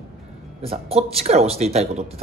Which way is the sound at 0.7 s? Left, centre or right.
Right.